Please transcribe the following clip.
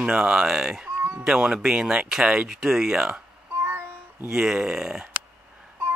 No, you don't want to be in that cage, do ya? Yeah.